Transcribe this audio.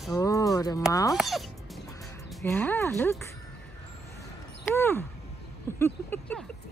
Oh, the mouse. Yeah, look.